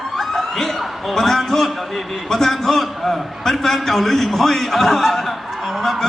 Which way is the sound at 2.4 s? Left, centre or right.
Centre.